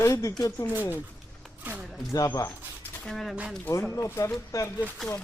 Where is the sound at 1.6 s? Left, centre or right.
Right.